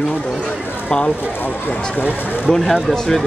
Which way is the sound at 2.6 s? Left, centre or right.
Centre.